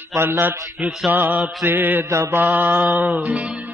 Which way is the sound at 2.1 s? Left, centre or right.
Right.